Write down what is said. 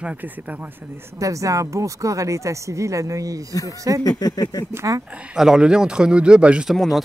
Appelé ses parents à sa naissance. Ça faisait un bon score à l'état civil à Neuilly-sur-Seine. Hein? Alors le lien entre nous deux, bah justement, on est en